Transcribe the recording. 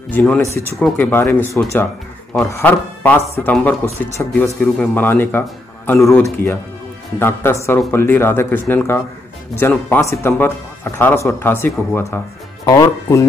जिन्होंने शिक्षकों के बारे में सोचा और हर 5 सितंबर को शिक्षक दिवस के रूप में मनाने का अनुरोध किया। डॉक्टर सर्वपल्ली राधाकृष्णन का जन्म 5 सितंबर 1888 को हुआ था और